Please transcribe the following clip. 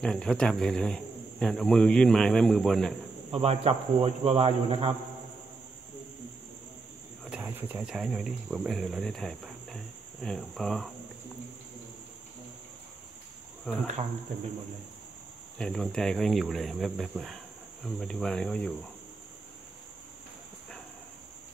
นั่นเขาจับเลยนั่นเอามือยื่นมาไว้มือบนอ่ะ บาบาจับหัวบาบาอยู่นะครับ เอาใช้ไฟฉายใช้หน่อยดิผมเราได้ถ่ายภาพได้ พอ ข้างๆเต็มไปหมดเลย แต่ดวงใจเขายังอยู่เลยแวบๆมาบริวารเขาอยู่